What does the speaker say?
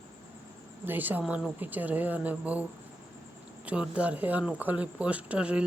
દશામાનું picture છે અને બહુ જોરદાર છે. આનું ખાલી પોસ્ટર.